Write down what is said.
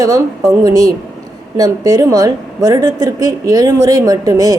உற்சவம் பங்குனி. நம் பெருமாள் வருடத்திற்கு 7 முறை மட்டுமே.